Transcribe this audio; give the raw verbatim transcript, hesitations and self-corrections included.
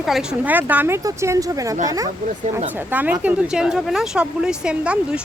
Collection ভাইয়া, দামের তো চেঞ্জ হবে না, তাই না? সবগুলো same দাম। আচ্ছা, দামের কিন্তু চেঞ্জ হবে না, সবগুলোই সেম দাম। দুইশো।